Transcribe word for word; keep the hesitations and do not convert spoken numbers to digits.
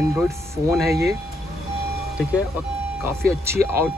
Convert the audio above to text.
Android phone है ये, ठीक है। और काफ़ी अच्छी आउट।